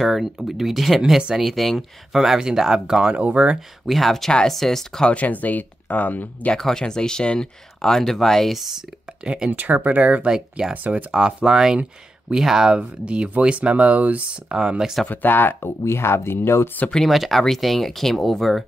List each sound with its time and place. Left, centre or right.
0.0 s speech: centre
2.1 s speech: centre
3.2 s speech: right
3.8 s speech: centre
5.1 s speech: left
6.5 s speech: centre
9.2 s speech: right
9.5 s speech: right; by 12.8 s centre
13.0 s speech: right
14.5 s speech: centre
15.0 s speech: left
17.1 s speech: centre